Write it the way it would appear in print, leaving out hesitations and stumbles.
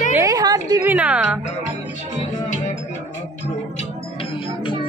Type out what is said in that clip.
এই হাত দিবি না।